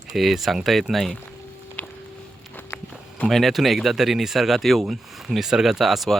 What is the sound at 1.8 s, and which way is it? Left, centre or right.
Music, left.